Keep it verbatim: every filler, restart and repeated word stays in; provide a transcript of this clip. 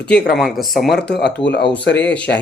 तृतीय क्रमांक समर्थ अतुल अवसरे. शाही.